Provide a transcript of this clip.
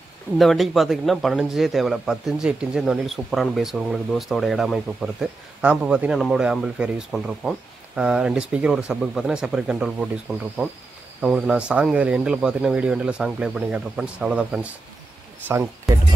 இந்த வண்டிக்கு பார்த்துக்கிட்டிங்கன்னா 15 தேவையில்ல, 10 இன்ச்சு 8 இன்ச்சு இந்த வண்டியில் சூப்பரான பேஸ் வரும் உங்களுக்கு. தோஸ்தோட இட அமைப்பை பொறுத்து. ஆம்பு பார்த்தீங்கன்னா நம்மளோட ஆம்பிள்ஃபேர் யூஸ் பண்ணிருப்போம். ரெண்டு ஸ்பீக்கர் ஒரு சப்புக்கு பார்த்தீங்கன்னா செப்பரேட் கண்ட்ரோல் போட்டு யூஸ் பண்ணிருப்போம். உங்களுக்கு நான் சாங் இதில் எண்டில் பார்த்தீங்கன்னா வீடியோ எண்டில் சாங் ப்ளே பண்ணி காட்டுறேன் ஃப்ரெண்ட்ஸ். அவ்வளோதான் ஃப்ரெண்ட்ஸ், சாங் கேட்டு.